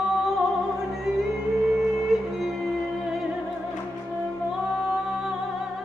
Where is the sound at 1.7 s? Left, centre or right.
Centre.